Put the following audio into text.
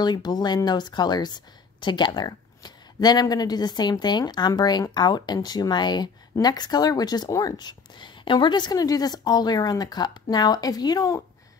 Really blend those colors together. Then I'm going to do the same thing, ombreing out into my next color, which is orange. And we're just going to do this all the way around the cup. Now, if you don't